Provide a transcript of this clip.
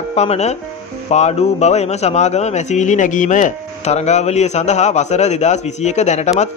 පමණ පාඩු වූ බව එම සමාගම මැසිවිලි නැගීමය. තරඟාවලිය සඳහා වසර 2021 දැනටමත්.